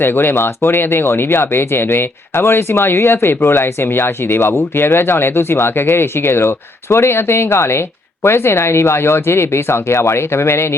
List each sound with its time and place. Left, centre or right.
0.0 s speech: left